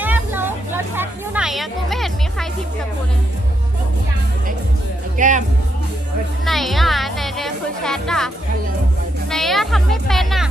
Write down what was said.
แล้วแชทอยู่ไหนอะกูไม่เห็นมีใครพิมพ์กับกูเลย ไอ้แก้ม ไหนอะไหนคือแชทอะ ไหนอะทำไม่เป็นอะ